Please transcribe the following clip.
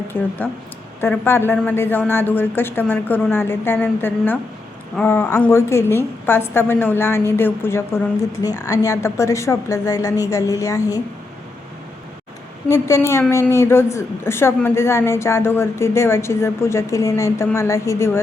बाकी होतं. तर पार्लरमध्ये जाऊन अगोदर कस्टमर करून आले. त्यानंतरनं आंघोळ केली, पास्ता बनवला आणि देवपूजा करून घेतली आणि आता परत शॉपला जायला निघालेली आहे. नित्यनियमाने रोज शॉपमध्ये जाण्याच्या अगोदर ती देवाची जर पूजा केली नाही तर मलाही दिवस.